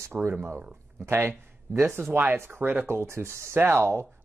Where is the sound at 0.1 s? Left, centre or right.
Centre.